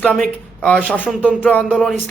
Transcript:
Islamic শাসনতন্ত্র আন্দোলন।